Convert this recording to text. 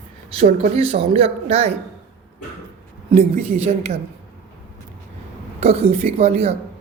ส่วนคนที่ 2 เลือกได้ 1 วิธีเช่นกัน ก็คือ fix ว่าเลือก